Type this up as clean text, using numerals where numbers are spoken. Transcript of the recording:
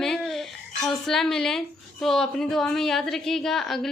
हौसला मिले। तो अपनी दुआ में याद रखिएगा। अगले।